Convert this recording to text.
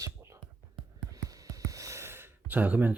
15도. 자, 그러면